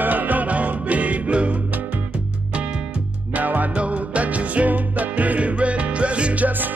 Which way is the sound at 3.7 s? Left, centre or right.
Right.